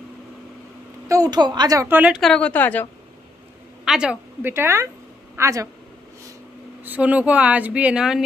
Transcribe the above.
तो उठो, आ जाओ, टॉयलेट करोगे तो आ जाओ, आ जाओ बेटा, आ जाओ। सोनू को आज भी है ना।